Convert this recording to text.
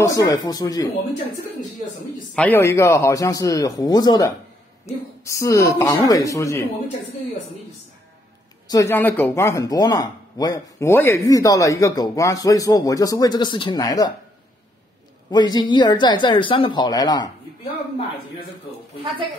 市委副书记。我们讲这个东西有什么意思？还有一个好像是湖州的，市党委书记。我们讲这个有什么意思啊？浙江的狗官很多嘛，我也遇到了一个狗官，所以说我就是为这个事情来的。我已经一而再再而三的跑来了。你不要骂人家是狗官。他这个。